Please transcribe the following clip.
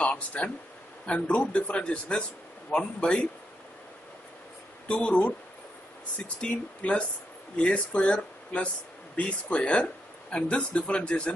Constant, and root differentiation is 1 by 2 root 16 plus a square plus b square, and this differentiation.